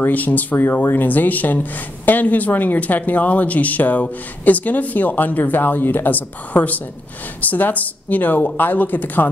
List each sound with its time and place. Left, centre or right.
0.0 s speech: left